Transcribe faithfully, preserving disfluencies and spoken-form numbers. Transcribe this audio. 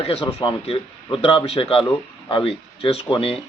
వెంకటేశ్వర స్వామికి రుద్రాభిషేకాలు అవి చేసుకొని.